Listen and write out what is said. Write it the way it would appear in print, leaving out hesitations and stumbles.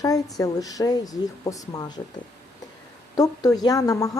Лише їх посмажити. Тобто я намагаюся.